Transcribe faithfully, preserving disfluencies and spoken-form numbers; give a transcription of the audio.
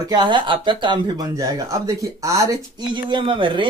क्या है आपका काम भी बन जाएगा। अब देखिए R H E U M M.